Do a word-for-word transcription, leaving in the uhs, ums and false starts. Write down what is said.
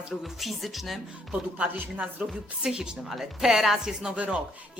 Zdrowiu fizycznym, podupadliśmy na zdrowiu psychicznym, ale teraz jest nowy rok.